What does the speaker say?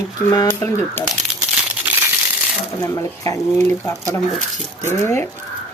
എനിക്ക് മാത്രം ചുട്ടതാ. അപ്പം നമ്മൾ കഞ്ഞിയിൽ പപ്പടം പൊരിച്ചിട്ട്.